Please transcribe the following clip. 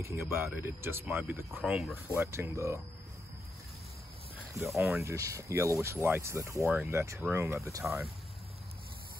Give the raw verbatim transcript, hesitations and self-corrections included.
Thinking about it, it just might be the chrome reflecting the the orangish, yellowish lights that were in that room at the time.